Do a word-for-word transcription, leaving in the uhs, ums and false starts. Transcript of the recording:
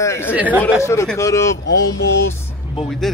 Woulda, shoulda, coulda, almost, but we did it.